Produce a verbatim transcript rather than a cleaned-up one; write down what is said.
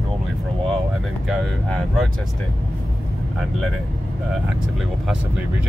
Normally for a while, and then go and road test it and let it uh, actively or passively regen.